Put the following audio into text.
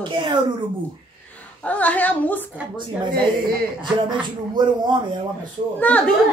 Quem é o urubu? Ah, é a música. Sim, mas aí, geralmente o urubu era um homem, era uma pessoa. Não, de.